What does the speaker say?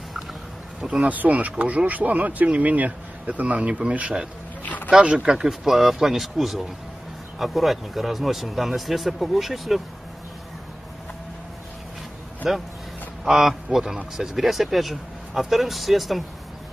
Вот у нас солнышко уже ушло, но тем не менее это нам не помешает. Так же, как и в плане с кузовом. Аккуратненько разносим данное средство по глушителю. Да? А вот она, кстати, грязь опять же. А вторым средством.